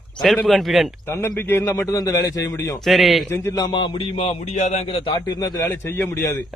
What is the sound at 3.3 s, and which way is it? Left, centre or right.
Speech, left.